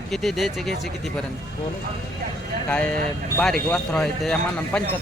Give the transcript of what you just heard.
किती द्यायचे, घ्यायचे कितीपर्यंत? काय बारीक वासरू आहे, त्याच्या मानानं 75.